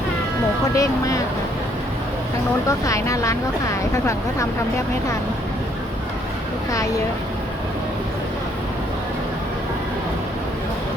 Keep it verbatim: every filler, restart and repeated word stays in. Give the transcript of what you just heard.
หมูเขาเด้งมากค่ะ ทางโน้นก็ขายหน้าร้านก็ขาย ข้างหลังก็ทำทำแทบไม่ทัน ลูกค้าเยอะ